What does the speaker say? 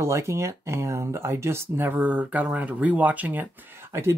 Liking it, and I just never got around to rewatching it. I did.